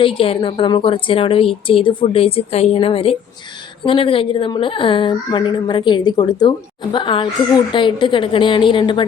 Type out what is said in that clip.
കഴിക്കായിരുന്നു. അപ്പോൾ നമ്മൾ കുറച്ച് നേരം അവിടെ വെയിറ്റ് ചെയ്ത് ഫുഡ് കഴിച്ച് കഴിയണ വരെ. അങ്ങനെ അത് കഴിഞ്ഞിട്ട് നമ്മൾ വണ്ടി നമ്പറൊക്കെ എഴുതി കൊടുത്തു. അപ്പോൾ ആൾക്ക് കൂട്ടായിട്ട് കിടക്കണയാണ് ഈ രണ്ട്.